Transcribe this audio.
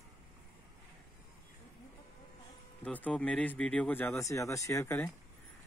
दोस्तों मेरी इस वीडियो को ज़्यादा से ज़्यादा शेयर करें।